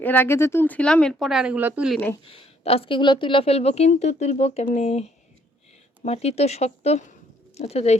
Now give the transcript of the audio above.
এর আগে যে তুলছিলাম, এরপরে আর এগুলো তুলি নাই। তো আজকে এগুলো তুলে ফেলবো, কিন্তু তুলবো কেমনে, মাটি তো শক্ত। আচ্ছা যাই।